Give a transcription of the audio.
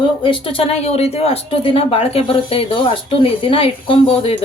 ಎಷ್ಟು ಚೆನ್ನಾಗಿ ಹುರಿತೀವೋ ಅಷ್ಟು ದಿನ ಬಾಳಿಕೆ ಬರುತ್ತೆ ಇದು, ಅಷ್ಟು ದಿನ ಇಟ್ಕೊಬೋದು ಇದು.